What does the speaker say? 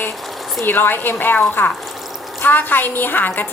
400 ml ค่ะ ถ้าใครมีหางกะทิ